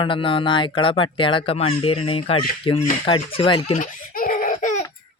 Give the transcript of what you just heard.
കൊണ്ടുവന്നോ, നായ്ക്കളെ പട്ടികളൊക്കെ മണ്ടി വരണെങ്കിൽ കടിക്കും, കടിച്ച് വലിക്കുന്നു.